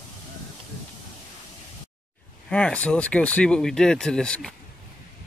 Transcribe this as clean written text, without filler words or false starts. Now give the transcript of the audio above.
Alright, so let's go see what we did to this.